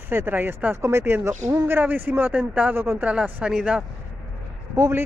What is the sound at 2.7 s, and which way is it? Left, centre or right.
Speech, right.